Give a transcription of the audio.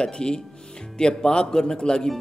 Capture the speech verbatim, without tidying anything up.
थिए, त्यहाँ पाप गर्नको लागि।